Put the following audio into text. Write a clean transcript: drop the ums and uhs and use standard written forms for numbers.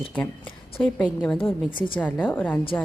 இருக்கேன். ஸோ இப்போ இங்கே வந்து ஒரு மிக்ஸி ஜாரில் ஒரு 5-6.